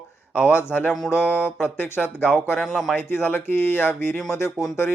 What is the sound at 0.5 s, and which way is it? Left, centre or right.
Speech, left.